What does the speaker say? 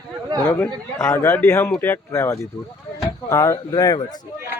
બરોબર? આ ગાડી સામું ટ્રેક્ટર આવવા દીધું. આ ડ્રાઈવર છે.